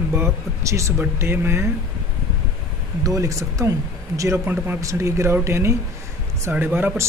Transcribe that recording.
25 बट्टे में 2 लिख सकता हूँ। 0.5% की गिरावट यानी 12.5%।